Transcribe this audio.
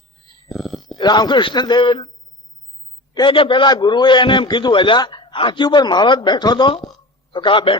રામકૃષ્ણ દેવ કે પેલા ગુરુએ એને એમ કીધું, અલ્યા હાથી ઉપર મહારાજ બેઠો તો? કે આ બેઠો.